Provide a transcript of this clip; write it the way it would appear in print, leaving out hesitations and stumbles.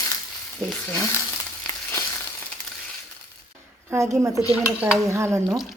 ಬೇಯಿಸುವ. ರಾಗಿ ಮತ್ತು ತೆಂಗಿನಕಾಯಿ ಹಾಲನ್ನು.